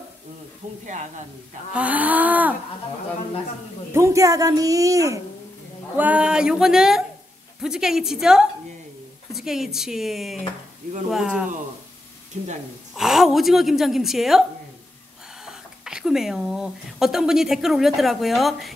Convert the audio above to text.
동태 아가미. 아, 동태 아가미. 와, 요거는 부지갱이치죠? 예, 예. 부지갱이치. 이건 와. 오징어 김장김치. 아, 오징어 김장김치예요? 예. 와, 깔끔해요. 어떤 분이 댓글 올렸더라고요.